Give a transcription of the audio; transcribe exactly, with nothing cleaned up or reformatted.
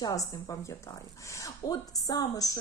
Нещасним пам'ятаю. От саме що.